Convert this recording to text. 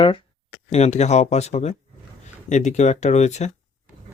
এখান থেকে হাওয়া পাস হবে। এদিকেও একটা রয়েছে।